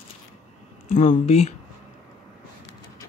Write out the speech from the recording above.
Mabbi.